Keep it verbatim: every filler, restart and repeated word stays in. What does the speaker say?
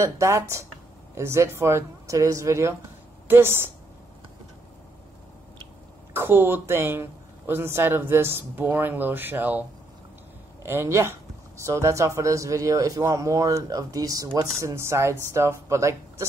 That is it for today's video. This cool thing was inside of this boring little shell. And yeah, so that's all for this video. If you want more of these what's inside stuff, but like just